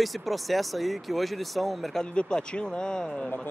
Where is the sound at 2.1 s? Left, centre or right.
Centre.